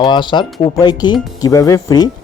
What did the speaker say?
আসার উপায় কি, কিভাবে ফ্রি।